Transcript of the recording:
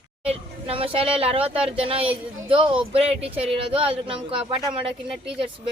ನಮ್ಮ ಶಾಲೆಯಲ್ಲಿ 66 ಜನ ಇದ್ದು ಒಬ್ಬರೇ ಟೀಚರ್ ಇರೋದು. ಅದ್ರಿಗೆ ನಮ್ಗೆ ಪಾಠ ಮಾಡೋಕ್ಕಿನ್ನ ಟೀಚರ್ಸ್.